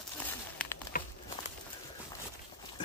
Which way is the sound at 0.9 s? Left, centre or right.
Left.